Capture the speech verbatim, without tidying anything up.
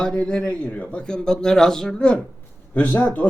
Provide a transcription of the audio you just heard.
İhalelere giriyor. Bakın bunları hazırlıyorum. Özel.